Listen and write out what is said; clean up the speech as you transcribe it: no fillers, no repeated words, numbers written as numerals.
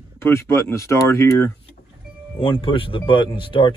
Push button to start here. One push of the button starts.